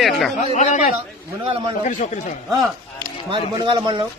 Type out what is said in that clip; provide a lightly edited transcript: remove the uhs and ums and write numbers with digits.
మునగాల మండలం. మాది మునగాల మండలం.